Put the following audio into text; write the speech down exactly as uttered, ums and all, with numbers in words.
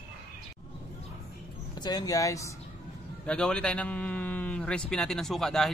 So ayun guys, gagawa ulit tayo ng recipe natin ng suka dahil